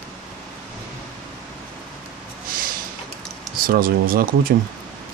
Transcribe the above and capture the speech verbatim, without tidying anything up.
Сразу его закрутим.